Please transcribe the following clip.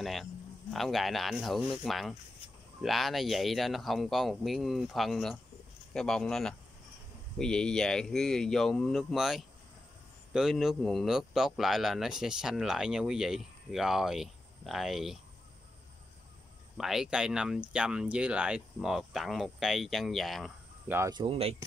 Nè, áo gài nó ảnh hưởng nước mặn, lá nó vậy đó, nó không có một miếng phân nữa, cái bông đó nè. Quý vị về cứ vô nước mới, tưới nước nguồn nước tốt lại là nó sẽ xanh lại nha quý vị. Rồi đây, 7 cây 500 với lại một tặng một cây chân vàng. Rồi xuống đi.